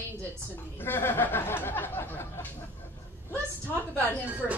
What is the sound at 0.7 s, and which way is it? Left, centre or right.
Speech, left.